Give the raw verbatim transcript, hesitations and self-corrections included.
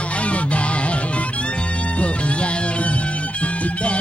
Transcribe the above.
ないない。今夜の。